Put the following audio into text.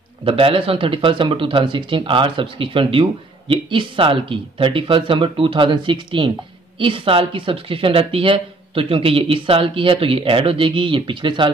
The balance on 31 December 2016 are subscription due, ये इस साल की 31 दिसंबर 2016 इस साल की सब्सक्रिप्शन रहती है, तो चूंकि ये इस साल की है तो ये ऐड हो जाएगी, ये पिछले साल।